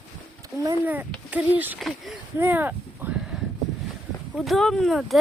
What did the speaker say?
У мене трішки не удобно.